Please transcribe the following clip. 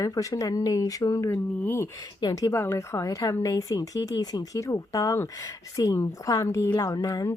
เพราะฉะนั้นในช่วงเดือนนี้ อย่างที่บอกเลยขอให้ทำในสิ่งที่ดีสิ่งที่ถูกต้อง สิ่งความดีเหล่านั้น